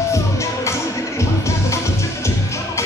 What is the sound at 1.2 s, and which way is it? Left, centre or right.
Music, left.